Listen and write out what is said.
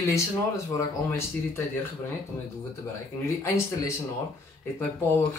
Die lesenaar is waar ek al my studietyd deurgebring het om my doelwit te bereik. En hierdie einste lesenaar het my pa ook.